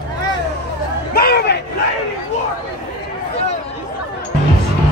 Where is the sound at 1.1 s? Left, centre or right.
Left.